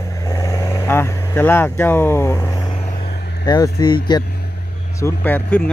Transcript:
อ่ะ จะลากเจ้า LC 708 ขึ้น